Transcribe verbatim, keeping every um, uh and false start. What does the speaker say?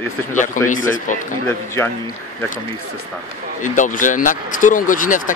Jako Jesteśmy zawsze tutaj miejsce mile, spotkań. mile widziani jako miejsce startu. Dobrze, na którą godzinę w takim